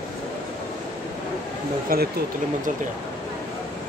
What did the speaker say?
Bang kali tu tele manjal te.